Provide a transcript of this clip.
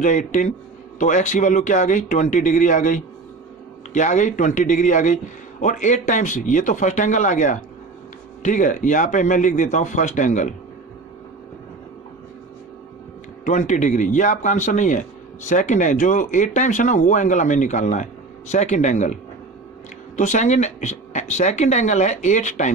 18, तो x की value क्या आ गई, 20 डिग्री आ गई। क्या आ गई, 20 डिग्री आ गई। और 8 टाइम्स, ये तो फर्स्ट एंगल आ गया, ठीक है। यहाँ पे मैं लिख देता हूँ first angle 20 degree, ये आपका आंसर नहीं है। सेकंड है जो 8 टाइम्स है ना, वो एंगल हमें निकालना है, सेकंड एंगल। तो सेकंड एंगल है 8 टाइम्स।